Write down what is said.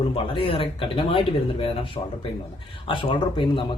വളരെയേറെ കഠിനമായിട്ട് വരുന്നൊരു വേദന ഷോൾഡർ പെയിൻ എന്ന് പറഞ്ഞാൽ. ആ ഷോൾഡർ പെയിൻ നമുക്ക്